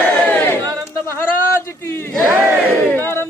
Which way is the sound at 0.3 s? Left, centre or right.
Left.